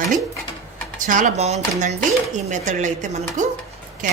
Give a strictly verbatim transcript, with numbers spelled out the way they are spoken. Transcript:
చాలా బాగుంటుందండి ఈ మెథడ్లో అయితే మనకు.